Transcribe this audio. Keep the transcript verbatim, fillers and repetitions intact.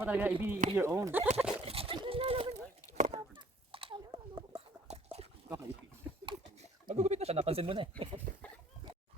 Talaga, be, be your own. Magugupit na siya, napansin mo na eh.